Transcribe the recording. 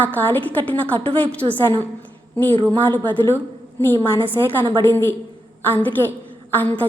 కాలికి కట్టిన కట్టువైపు చూశాను. నీ రుమాలు బదులు నీ మనసే కనబడింది. అందుకే అంత.